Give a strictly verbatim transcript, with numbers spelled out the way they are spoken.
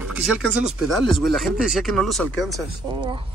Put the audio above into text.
Porque sí alcanzan los pedales, güey. La gente decía que no los alcanzas.